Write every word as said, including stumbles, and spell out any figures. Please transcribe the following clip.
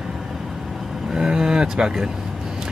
Uh, that's about good.